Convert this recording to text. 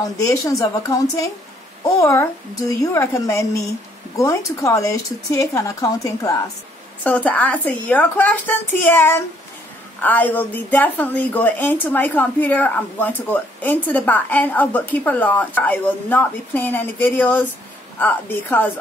Foundations of Accounting, or do you recommend me going to college to take an accounting class? So to answer your question, TM, I will be definitely going into my computer. I'm going to go into the back end of Bookkeeper Launch. I will not be playing any videos because